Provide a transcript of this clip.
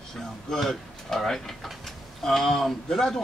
Sound good. All right. Did I do